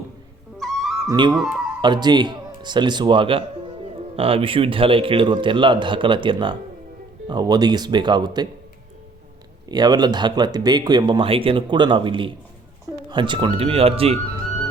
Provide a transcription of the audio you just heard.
ನೀವು ಅರ್ಜಿ ಸಲ್ಲಿಸುವಾಗ ವಿಶ್ವವಿದ್ಯಾಲಯ ಕೇಳಿರುವಂಥ ಎಲ್ಲ ದಾಖಲಾತಿಯನ್ನು ಒದಗಿಸಬೇಕಾಗುತ್ತೆ. ಯಾವೆಲ್ಲ ದಾಖಲಾತಿ ಬೇಕು ಎಂಬ ಮಾಹಿತಿಯನ್ನು ಕೂಡ ನಾವಿಲ್ಲಿ ಹಂಚಿಕೊಂಡಿದ್ದೀವಿ. ಅರ್ಜಿ.